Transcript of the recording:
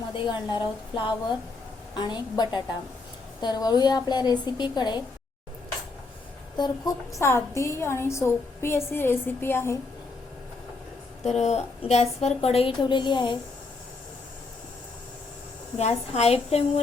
मध्ये घालणार आहोत फ्लावर आणि एक बटाटा. तर वळूया आपल्या रेसिपीकडे. तर खूप साधी आणि सोपी अशी रेसिपी आहे. तर गॅसवर कढई ठेवलेली आहे. गॅस हाय फ्लेमवर.